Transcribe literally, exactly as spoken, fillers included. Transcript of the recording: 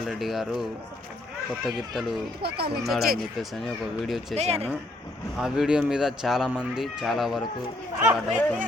రెడ్డి గారు కొత్త గిత్తలు కొన్నాడని చెప్పేసి అని ఒక వీడియో చేశాను. ఆ వీడియో మీద చాలామంది చాలా వరకు చాలా డౌట్లు.